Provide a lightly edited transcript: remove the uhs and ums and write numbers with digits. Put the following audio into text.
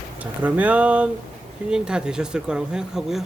자, 그러면 힐링 다 되셨을 거라고 생각하고요.